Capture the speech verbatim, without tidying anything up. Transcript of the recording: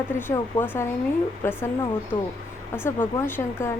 रात्रीच्या उपवासाने मी प्रसन्न होतो, असं भगवान शंकराने.